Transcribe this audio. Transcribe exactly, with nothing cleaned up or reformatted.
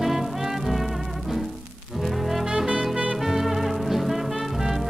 (no speech)